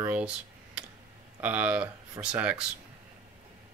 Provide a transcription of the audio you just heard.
Girls for sex.